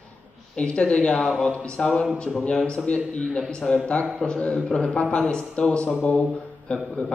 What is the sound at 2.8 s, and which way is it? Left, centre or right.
Speech, centre.